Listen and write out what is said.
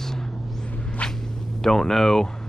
Don't know.